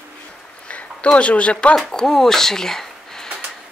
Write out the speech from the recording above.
Тоже уже покушали.